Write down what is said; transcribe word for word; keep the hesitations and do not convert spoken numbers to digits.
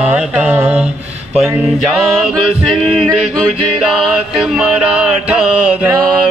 Punjab Sindh Gujarat Maratha.